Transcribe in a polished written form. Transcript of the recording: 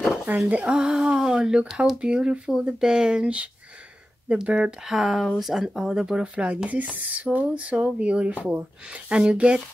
And oh, look how beautiful the bench, the birdhouse, and all the butterfly. This is so, so beautiful. And you get